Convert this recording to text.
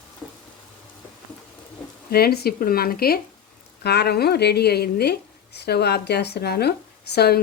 Friends, ఇప్పుడు మనకి కారము రెడీ అయింది. స్టవ్ ఆఫ్ చేస్తున్నాను. సర్వింగ్.